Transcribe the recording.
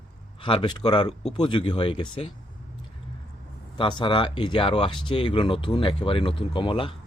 Harvest করার উপযোগী হয়ে গেছে। তাছাড়া এই যে আরও আসছে, এগুলো নতুন, একেবারে নতুন কমলা।